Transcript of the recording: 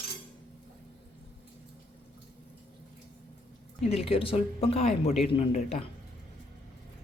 ഇതിലേക്ക് ഒരു സ്വല്പം കായം പൊടി ഇടുന്നുണ്ട് കേട്ടോ.